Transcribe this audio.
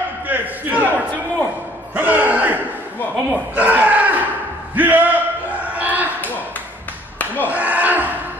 That shit. Two more, two more. Come on, Rick. Come on. One more. Get up. Come on. Come on.